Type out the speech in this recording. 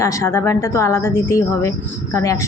আর সাদা প্যানটা তো আলাদা দিতেই হবে, কারণ।